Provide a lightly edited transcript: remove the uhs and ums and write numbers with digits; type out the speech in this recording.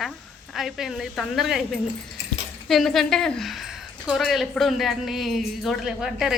అయిపోయింది, తొందరగా అయిపోయింది. ఎందుకంటే కూరగాయలు ఎప్పుడు ఉండే అన్నీ కూడా లేవు. అంటే.